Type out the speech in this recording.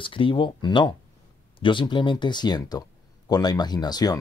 Escribo, no. Yo simplemente siento, con la imaginación.